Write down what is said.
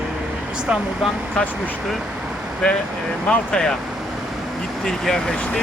İstanbul'dan kaçmıştı ve Malta'ya gitti, yerleşti.